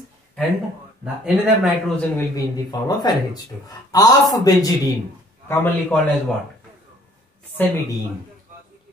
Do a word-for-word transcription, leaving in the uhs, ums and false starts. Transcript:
And the another nitrogen will be in the form of N H two. Of benzidine, commonly called as what? Semidine.